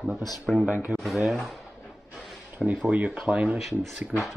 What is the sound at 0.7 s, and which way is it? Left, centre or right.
Speech, right.